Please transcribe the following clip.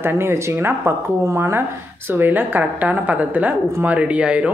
தண்ணி வச்சிங்கன்னா பக்குவமான சுவையில் கரெக்டான பதத்தில் உப்புமா ரெடி ஆயிரும்.